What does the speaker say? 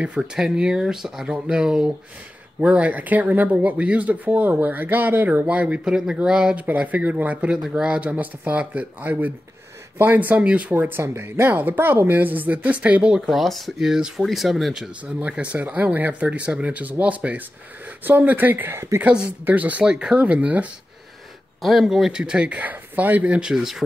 For 10 years. I don't know where I can't remember what we used it for or where I got it or why we put it in the garage, but I figured when I put it in the garage, I must have thought that I would find some use for it someday. Now, the problem is that this table across is 47 inches, and like I said, I only have 37 inches of wall space. So I'm going to take, because there's a slight curve in this, I am going to take 5 inches from